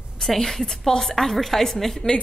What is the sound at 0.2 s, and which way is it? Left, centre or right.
A woman's voice, centre.